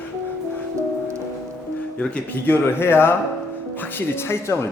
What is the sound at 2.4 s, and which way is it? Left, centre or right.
Speech, left.